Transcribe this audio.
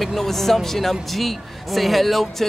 Make no assumption, I'm G. Say hello to